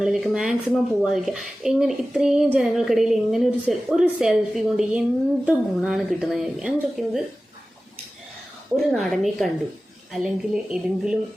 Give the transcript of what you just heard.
Maximum പോവാതിരിക്കുക. എങ്ങനെ ഇത്രയും ജനങ്ങൾക്കിടയിൽ എങ്ങനെ ഒരു സെൽഫി കൊണ്ട് എന്ത് ഗുണമാണ് കിട്ടുന്നത്? ഞാൻ ചോദിക്കുന്നത്, ഒരു നടനെ കണ്ടു, അല്ലെങ്കിൽ ഏതെങ്കിലും.